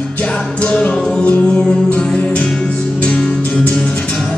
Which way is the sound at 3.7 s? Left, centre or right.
Centre.